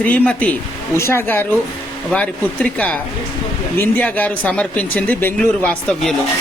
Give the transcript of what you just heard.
శ్రీమతి ఉషా గారు వారి పుత్రిక వింధ్యా గారు సమర్పించింది బెంగళూరు వాస్తవ్యులు.